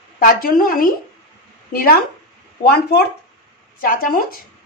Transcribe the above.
তার জন্য আমি নিলাম 1/4 চা চামচ।